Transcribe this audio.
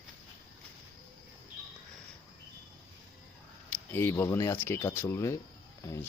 এই ভবনে আজকে কাজ চলবে।